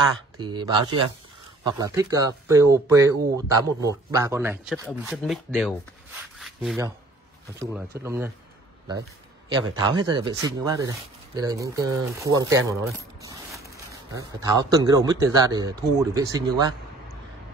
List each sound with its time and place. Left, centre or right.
0.4 s speech: centre
6.3 s rub: centre
7.5 s speech: centre
9.8 s speech: centre
13.2 s a sound: centre
14.1 s speech: centre